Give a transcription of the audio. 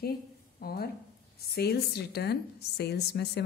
Okay, और sales return, sales में से।